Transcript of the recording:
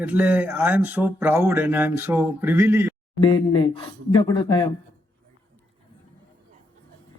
એટલે I am so proud and I am so privileged. બેનને ઝઘડો થયો.